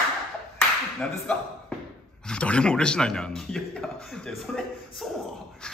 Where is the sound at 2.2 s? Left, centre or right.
Centre.